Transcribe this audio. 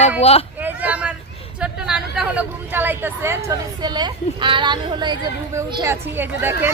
এই যে আমার ছোট্ট নানুটা হলো ঘুম চালাইতেছে, ছোট ছেলে, আর আমি হলো এই যে ঘুমে উঠে আছি, এই যে দেখেন।